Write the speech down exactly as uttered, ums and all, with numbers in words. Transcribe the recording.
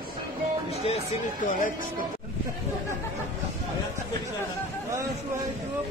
Вижте, сини туалет.